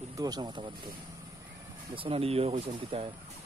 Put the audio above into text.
শুদ্ধ ভাষা মাতা বাদ দেও। দেখছো না নি, ইয়ে কইছেন কিতা?